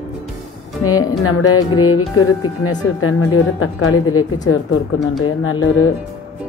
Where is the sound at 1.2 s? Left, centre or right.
Left.